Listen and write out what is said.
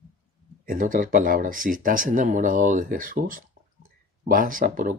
En otras palabras, si estás enamorado de Jesús, vas a procurar.